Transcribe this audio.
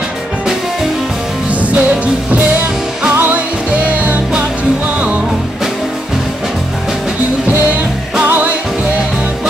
You said you can't always get what you want. You can't always get.